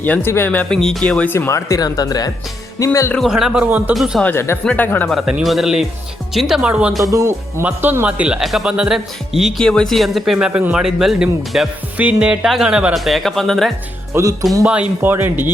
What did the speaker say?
NCPI mapping eKYC ಮಾಡ್ತೀರಾ ಅಂತಂದರೆ ನಿಮ್ಮೆಲ್ರಿಗೂ ಹಣ ಬರುವಂಥದ್ದು ಸಹಜ. ಡೆಫಿನೆಟಾಗಿ ಹಣ ಬರುತ್ತೆ. ನೀವು ಅದರಲ್ಲಿ ಚಿಂತೆ ಮಾಡುವಂಥದ್ದು ಮತ್ತೊಂದು ಮಾತಿಲ್ಲ. ಯಾಕಪ್ಪ ಅಂತಂದರೆ eKYC NCPI mapping ಮಾಡಿದ್ಮೇಲೆ ನಿಮ್ಗೆ ಡೆಫಿನೆಟಾಗಿ ಹಣ ಬರುತ್ತೆ. ಯಾಕಪ್ಪ ಅಂತಂದರೆ ಅದು ತುಂಬ ಇಂಪಾರ್ಟೆಂಟ್.